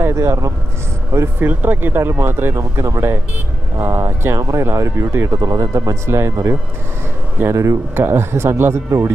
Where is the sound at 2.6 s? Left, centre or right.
Right.